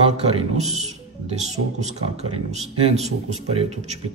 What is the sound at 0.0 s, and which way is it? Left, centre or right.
A man's voice, right.